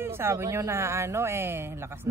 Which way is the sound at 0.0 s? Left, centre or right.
Centre.